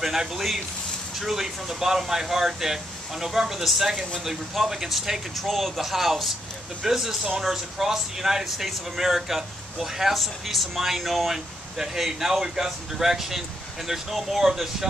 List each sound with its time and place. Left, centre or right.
0.0 s speech: centre